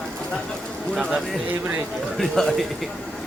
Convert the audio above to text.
এইবারে।